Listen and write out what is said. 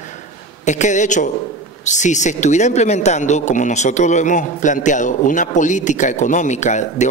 Es que de hecho, si se estuviera implementando, como nosotros lo hemos planteado, una política económica de